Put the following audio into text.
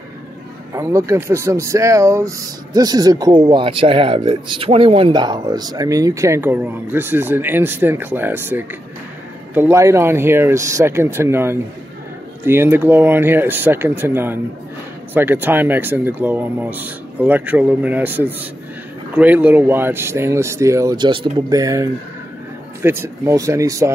I'm looking for some sales. This is a cool watch. I have it. It's $21. I mean, you can't go wrong. This is an instant classic. The light on here is second to none. The indiglo on here is second to none. It's like a Timex indiglo almost. Electroluminescence. Great little watch, stainless steel, adjustable band. Fits most any size.